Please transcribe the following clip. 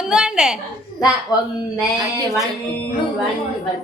ഒന്ന് വേണ്ടേ? 1 1 1 1.